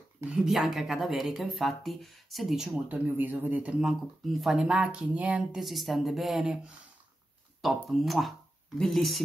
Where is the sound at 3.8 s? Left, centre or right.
Centre.